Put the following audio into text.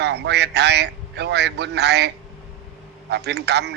น้องบ่เฮ็ดให้ หรือว่าเฮ็ดบุญให้ เป็นกรรมเ